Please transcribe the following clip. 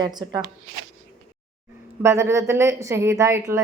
വിചാരിച്ചിട്ടോ. ബദർ യുദ്ധത്തിൽ ഷഹീദായിട്ടുള്ള.